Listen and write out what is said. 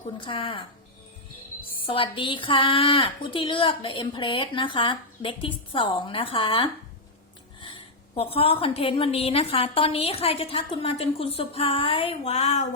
คุณค่ะ สวัสดีค่ะ ผู้ที่เลือก The Empress นะคะ deck ที่2นะคะ หัวข้อคอนเทนต์วันนี้นะคะ ตอนนี้ใครจะทักคุณมาจนคุณเซอร์ไพรส์ว้าว